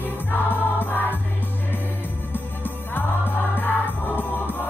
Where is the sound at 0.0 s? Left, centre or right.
Left.